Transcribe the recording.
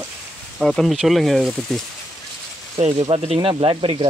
தம்பி சொல்லுங்கள் இதை பற்றி. சார், இது பார்த்துட்டிங்கன்னா பிளாக்பெரி.